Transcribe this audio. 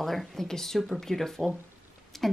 I think is super beautiful. And